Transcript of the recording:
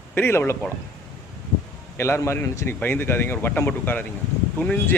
பெரிய லெவலில் போகலாம். எல்லோரும் மாதிரி நினச்சி நீங்கள் பயந்துக்காதீங்க, ஒரு வட்டம் போட்டு உட்காராதீங்க, துணிஞ்சு.